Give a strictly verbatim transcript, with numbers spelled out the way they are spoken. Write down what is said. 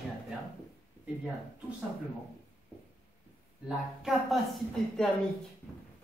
Interne? Eh bien, tout simplement, la capacité thermique.